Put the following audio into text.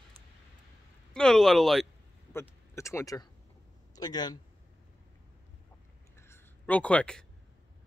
Not a lot of light, but it's winter. Again. Real quick.